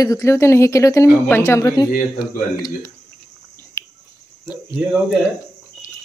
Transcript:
धुतले होते ना, हे केले होते ना मी पंचामृतने. हे फालतू आणली ते. हे राहू द्या.